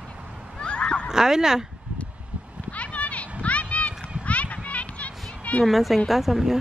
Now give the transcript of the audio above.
Ávila. No me hacen caso, amiga.